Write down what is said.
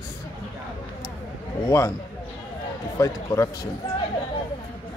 One, to fight corruption.